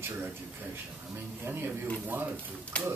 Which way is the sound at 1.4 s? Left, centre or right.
Right.